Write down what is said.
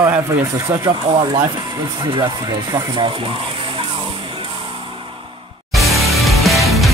I have for you, so search up all our life. Listen to the rest of it. It's fucking awesome.